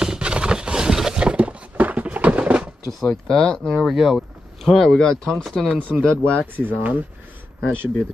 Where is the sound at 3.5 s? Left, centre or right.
Centre.